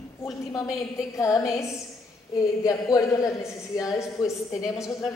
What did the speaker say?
Últimamente, cada mes, de acuerdo a las necesidades, pues tenemos otras.